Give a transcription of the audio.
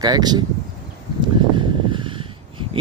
16.